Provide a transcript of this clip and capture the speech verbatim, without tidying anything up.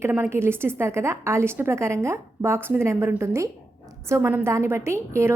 ఇక్కడ మనకి లిస్ట్ ఇస్తారు కదా, ఆ లిస్ట్ ప్రకారంగా బాక్స్ మీద నెంబర్ ఉంటుంది. సో మనం దాన్ని బట్టి ఏ రోజు.